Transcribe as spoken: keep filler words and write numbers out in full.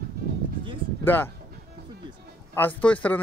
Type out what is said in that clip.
Здесь? Да. пятьсот десять. А с той стороны?